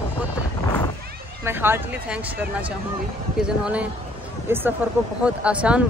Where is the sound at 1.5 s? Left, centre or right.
Centre.